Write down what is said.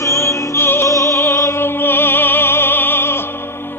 Dorma.